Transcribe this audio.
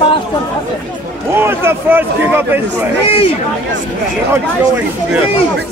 Who is the first king of Israel? Not Jewish.